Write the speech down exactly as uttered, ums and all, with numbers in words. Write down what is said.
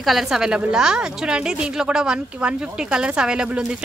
Colours available చూడండి. దీంట్లో కూడా one one fifty colours available ఉంది.